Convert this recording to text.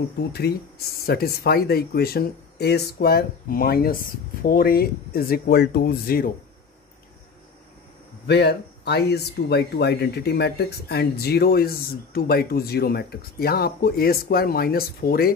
2 3 satisfy the equation a square minus 4a is equal to 0, where I is 2 by 2 identity matrix and 0 is 2 by 2 0 matrix. यहाँ आपको a square minus 4a।